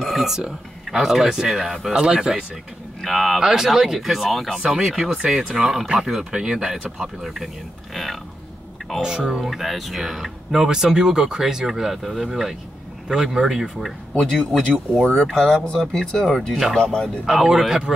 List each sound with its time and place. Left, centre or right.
0.1 s a sound: centre
1.0 s speech: centre
3.1 s speech: centre
3.3 s speech: centre
5.1 s speech: right; by 8.2 s centre
9.0 s speech: centre
9.4 s speech: centre
14.1 s speech: centre
17.3 s speech: centre